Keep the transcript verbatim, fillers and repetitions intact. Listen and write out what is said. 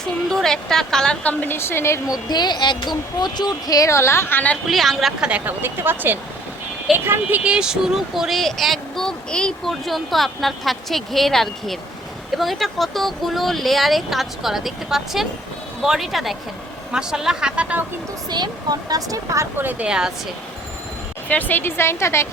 সুন্দর একটা কালার কম্বিনেশনের মধ্যে একদম প্রচুর ঘেরওয়ালা আনারকলি আংরাখা দেখাবো। দেখতে পাচ্ছেন, এখান থেকে শুরু করে একদম এই পর্যন্ত আপনার থাকছে ঘের আর ঘের, এবং এটা কতগুলো লেয়ারে কাজ করা দেখতে পাচ্ছেন। বডিটা দেখেন মাশাআল্লাহ, হাতাটাও কিন্তু সেম কন্ট্রাস্টে পার করে দেয়া আছে। সেই ডিজাইনটা দেখেন।